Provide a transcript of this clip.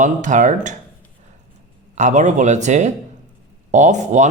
1/3, আবারও বলেছে অফ।